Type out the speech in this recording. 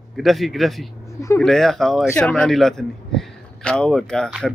ግደፊ ግደፊ ኢለያ፣ ካብኡ ኣይሰምዐን ኢላትኒ። ካብኡ በቃ።